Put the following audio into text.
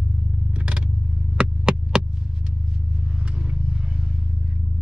(no speech)